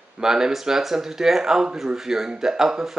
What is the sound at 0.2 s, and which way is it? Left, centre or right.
Speech, centre.